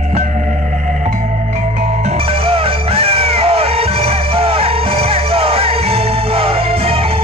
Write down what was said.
(no speech)